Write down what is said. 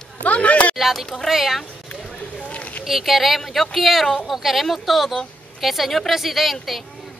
Ladi Correa, y queremos, yo quiero o queremos todos que el señor presidente